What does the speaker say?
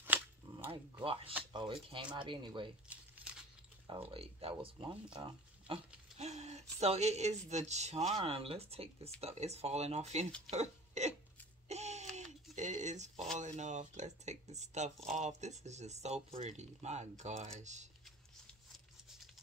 My gosh. Oh, it came out anyway. Oh, wait, that was one. Oh. So it is the charm. Let's take this stuff. It's falling off anyway. It is falling off. Let's take this stuff off. This is just so pretty. My gosh.